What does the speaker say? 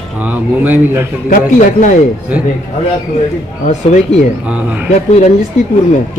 हाँ, मुंह में भी लट। कब की घटना है? आज सुबह की है। हाँ। क्या कोई रंजिश थी पूर्व में?